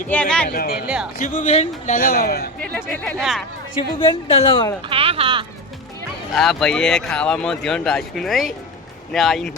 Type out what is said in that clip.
એના લીધે લ્યો. શિબુબેન ડાલાવાળા. હા. શિબુબેન ડાલાવાળા. હા. આ ભાઈએ ખાવામાં ધ્યાન રાખ્યું નહીં ને આઈને.